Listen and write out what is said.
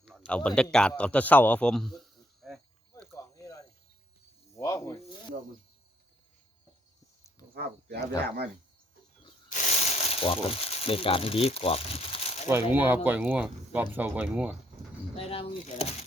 เอาบรรยากาศตอนเช้าๆครับผม กรอบครับ บรรยากาศดีกรอบ ก้อยงัวครับ ก้อยงัว รอบเช้าก้อยงัว ได้น้ำมึงเสียแล้ว